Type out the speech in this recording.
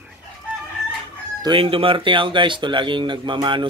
Tuwing dumarating ako guys, to laging nagmamano.